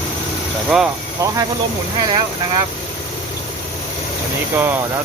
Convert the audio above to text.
แต่ก็เขาให้พัดลมหมุนให้แล้วนะครับ อันนี้ก็แล้ว